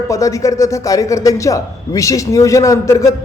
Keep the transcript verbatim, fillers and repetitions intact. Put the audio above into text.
पदाधिकारी तथा कार्यकर्त्यांच्या विशेष नियोजनाअंतर्गत.